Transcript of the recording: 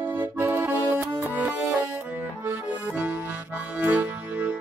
(no speech)